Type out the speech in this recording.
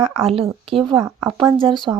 आलं किंवा आपण जर